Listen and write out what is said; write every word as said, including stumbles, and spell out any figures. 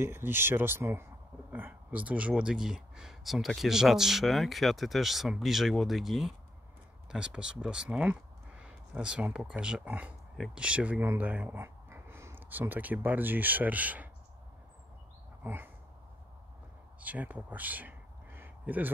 Liście rosną wzdłuż łodygi, są takie rzadsze, kwiaty też są bliżej łodygi. W ten sposób rosną. Teraz wam pokażę, o, jak liście wyglądają. O, są takie bardziej szersze. O, widzicie? Popatrzcie. I to jest